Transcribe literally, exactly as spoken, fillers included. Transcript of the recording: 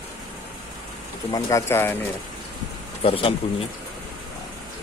Cuman kaca ini ya. Barusan bunyi.